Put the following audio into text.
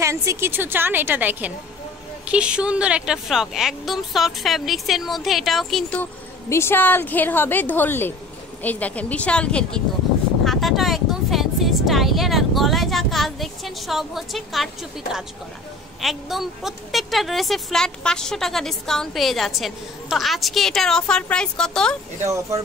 Fancy কিছু চান, এটা দেখেন কি সুন্দর একটা ফ্রক, একদম সফট ফ্যাব্রিক্সের মধ্যে। এটাও কিন্তু বিশাল ঘের হবে ধরলে, এই দেখেন বিশাল ঘের কিন্তু, হাতাটাও একদম ফ্যান্সি স্টাইলের। আর গলায় যা কাজ দেখছেন সব হচ্ছে কারচুপি কাজ করা। একদম প্রত্যেকটা ড্রেসে ফ্ল্যাট 500 টাকা ডিসকাউন্ট পেয়ে যাচ্ছেন। তো আজকে এটার অফার প্রাইস কত? এটা অফার।